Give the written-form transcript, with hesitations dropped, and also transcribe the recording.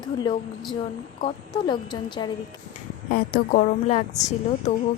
লোকজন, কত লোকজন চারিদিকে। এত গরম লাগছিল, তবুও।